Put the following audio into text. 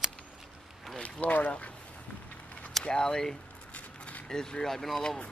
And then Florida, Cali, Israel. I've been all over.